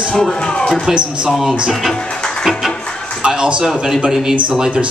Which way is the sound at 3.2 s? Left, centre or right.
Right.